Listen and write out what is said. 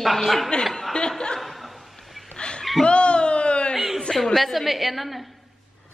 Hvad så med enderne?